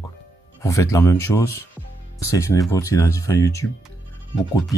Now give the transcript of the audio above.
Vous faites la même chose, sélectionnez votre identifiant YouTube, vous copiez.